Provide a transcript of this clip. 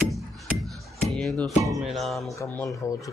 ये दोस्तों मेरा मुकम्मल हो चुका।